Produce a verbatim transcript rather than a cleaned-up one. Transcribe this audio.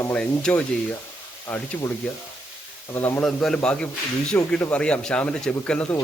നമ്മൾ എൻജോയ് ചെയ്യുക, അടിച്ചു പൊളിക്കുക. അപ്പോൾ നമ്മൾ എന്തായാലും ബാക്കി രുചിച്ച് നോക്കിയിട്ട് പറയാം ശ്യാമിന്റെ ചെബുക്കല്ലത്ത്.